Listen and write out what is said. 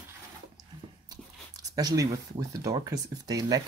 Especially with the Dorcas, if they lack